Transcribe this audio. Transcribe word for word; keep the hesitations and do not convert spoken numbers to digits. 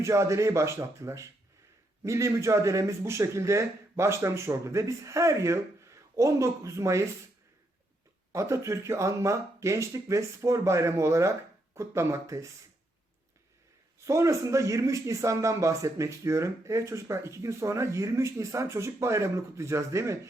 Mücadeleyi başlattılar. Milli mücadelemiz bu şekilde başlamış oldu ve biz her yıl on dokuz Mayıs Atatürk'ü anma Gençlik ve Spor Bayramı olarak kutlamaktayız. Sonrasında yirmi üç Nisan'dan bahsetmek istiyorum. Evet çocuklar, iki gün sonra yirmi üç Nisan Çocuk Bayramı'nı kutlayacağız, değil mi?